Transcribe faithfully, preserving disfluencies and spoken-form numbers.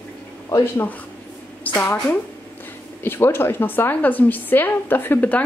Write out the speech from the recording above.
Euch noch sagen, ich wollte euch noch sagen, dass ich mich sehr dafür bedanke,